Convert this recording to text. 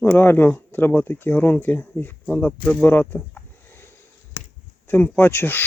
Ну, реально, треба такі гронки, їх треба прибирати. Тим паче,